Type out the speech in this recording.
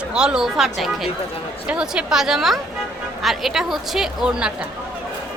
All over দেখেন। এটা হচ্ছে পাজামা আর এটা হচ্ছে ওড়নাটা।